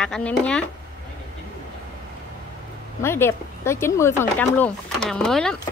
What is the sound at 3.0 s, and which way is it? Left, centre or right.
Speech, centre.